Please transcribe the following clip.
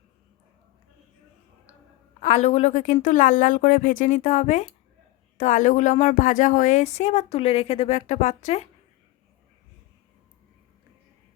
আলুগুলোকে কিন্তু লাল লাল করে ভেজে নিতে হবে। তো আলুগুলো আমার ভাজা হয়ে এসে এবার তুলে রেখে দেবো একটা পাত্রে।